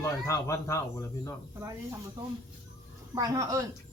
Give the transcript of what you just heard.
ร้อยเท่าพันเท่าหมดเลยพี่น้อง สบายดีท่านผู้ชม บ้านเฮาเอิ้น